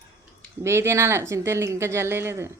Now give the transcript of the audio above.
బే తినాలి చింతలు, నీకు ఇంకా జల్లేదు.